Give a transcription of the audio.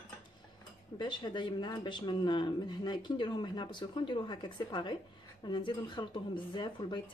باش هذا يمنع باش من هنا كي نديروهم هنا، parce que كون نديرو هكاك séparés رانا نزيدو نخلطوهم بزاف والبيض.